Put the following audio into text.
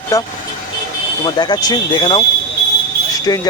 তোমার দেখাচ্ছি, দেখে নাও। স্ট্রেঞ্জার।